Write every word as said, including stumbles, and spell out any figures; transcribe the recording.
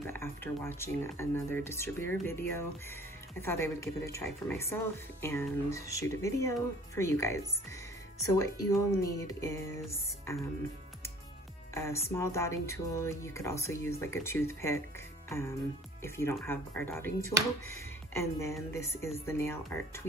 But after watching another distributor video, I thought I would give it a try for myself and shoot a video for you guys. So what you'll need is um, a small dotting tool. You could also use like a toothpick um, if you don't have our dotting tool. And then this is the nail art tweezer.